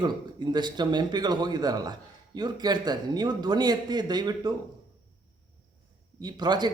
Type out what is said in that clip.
ಇಂದಷ್ಟು ನಮ್ಮ MPಗಳು ಹೋಗಿದ್ದಾರಲ್ಲ, ಇವ್ರು ಕೇಳ್ತಾ ಇದ್ದಾರೆ, ನೀವು ಧ್ವನಿ ಎತ್ತಿ ದಯವಿಟ್ಟು ಈ ಪ್ರಾಜೆಕ್ಟ್.